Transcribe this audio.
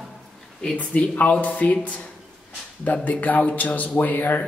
It's the outfit that the gauchos wear.